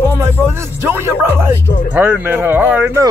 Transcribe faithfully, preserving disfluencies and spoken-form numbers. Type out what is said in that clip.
I'm like, bro, this is Junior, bro. Like, Hurting that hoe. I already know.